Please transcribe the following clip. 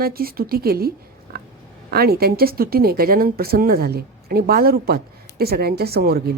स्तुती केली आणि त्यांच्या स्तुतीने गजानन प्रसन्न झाले आणि बालरूपात ते सगळ्यांच्या समोर गेले.